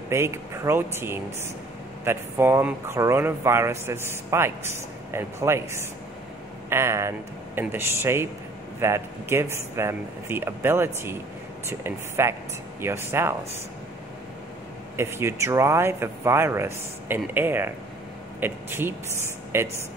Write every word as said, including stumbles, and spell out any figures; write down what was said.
Big proteins that form coronavirus's spikes in place and in the shape that gives them the ability to infect your cells. If you dry the virus in air, it keeps its